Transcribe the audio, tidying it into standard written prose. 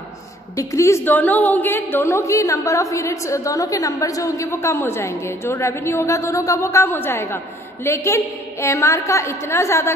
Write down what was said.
Decrease दोनों होंगे, दोनों की number of units, दोनों के नंबर जो होंगे वो कम हो जाएंगे, जो रेवेन्यू होगा दोनों का वो कम हो जाएगा, लेकिन एमआर का इतना ज़्यादा।